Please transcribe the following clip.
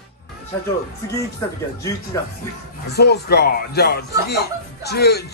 社長、次来た時は11段ですね。そうっすか。じゃあ次。